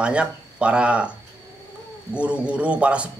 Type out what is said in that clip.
Banyak para guru-guru, para